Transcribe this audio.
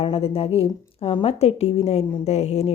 ಕಾರಣದಿಂದಾಗಿ ಮತ್ತೆ TV9 ಮುಂದೆ ಏನು.